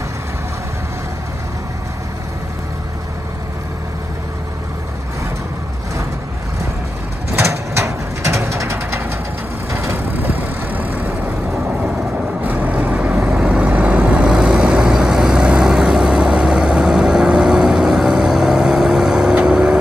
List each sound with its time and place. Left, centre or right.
7.3 s bird: right
9.7 s vehicle: right
12.4 s vehicle: right